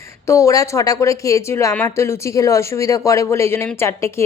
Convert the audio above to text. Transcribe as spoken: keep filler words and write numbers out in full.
তো ওরা ছটা করে খেয়েছিল, আমার তো লুচি খেলে অসুবিধা করে বলে এই জন্য আমি চারটে খেয়ে।